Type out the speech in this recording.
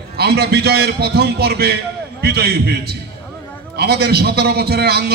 আমরা বিজয়ের প্রথম পর্বে বিজয়ী হয়েছি। আমাদের 17 বছরের আন্দোলন।